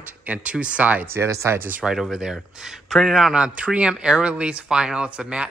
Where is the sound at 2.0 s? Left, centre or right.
Centre.